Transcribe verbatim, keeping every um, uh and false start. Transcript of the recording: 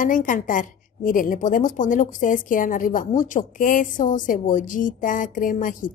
Van a encantar. Miren, le podemos poner lo que ustedes quieran arriba. Mucho queso, cebollita, crema.